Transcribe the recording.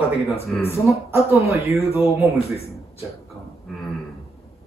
的なんですけど、その後の誘導もむずいですね、若干。うん。